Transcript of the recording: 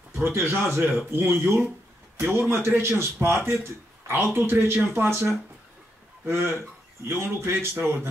Protejează unghiul, pe urmă trece în spate, altul trece în față. E un lucru extraordinar.